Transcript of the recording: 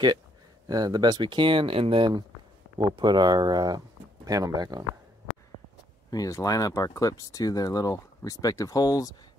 It the best we can, and then we'll put our panel back on. We just line up our clips to their little respective holes.